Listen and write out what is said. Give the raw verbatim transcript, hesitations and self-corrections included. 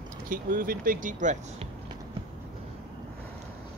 Keep moving, big deep breaths.